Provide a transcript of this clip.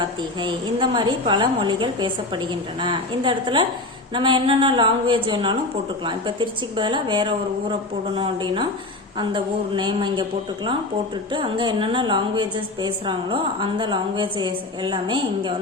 High. இந்த மாதிரி பல மொழிகள் பேசப்படுகின்றன. இந்த இடத்துல நம்ம என்னென்ன லாங்குவேஜ் வேணாலும் போட்டுக்கலாம். இப்போ திருச்சிக்கு பதிலாக வேற ஒரு ஊரை போடணும் அப்படின்னா அந்த ஊர் நேம் இங்கே போட்டுக்கலாம். போட்டுட்டு அங்கே என்னென்ன லாங்குவேஜஸ் பேசுகிறாங்களோ அந்த லாங்குவேஜ் எல்லாமே இங்கே.